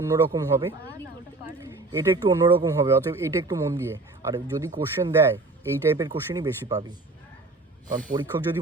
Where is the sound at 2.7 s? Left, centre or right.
Centre.